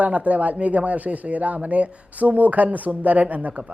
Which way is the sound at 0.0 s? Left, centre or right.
Right.